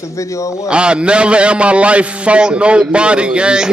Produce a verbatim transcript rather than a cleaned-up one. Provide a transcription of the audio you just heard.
The video or what? I never in my life fought nobody, gang.